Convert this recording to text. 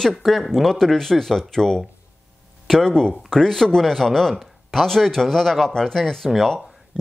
쉽게 무너뜨릴 수 있었죠. 결국 그리스군에서는 다수의 전사자가 발생했으며